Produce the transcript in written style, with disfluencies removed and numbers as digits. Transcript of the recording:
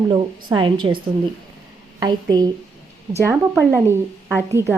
సాయం చేస్తుంది. అయితే జామ పళ్ళని అతిగా